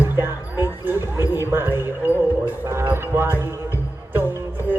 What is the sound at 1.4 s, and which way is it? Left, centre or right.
Music, right.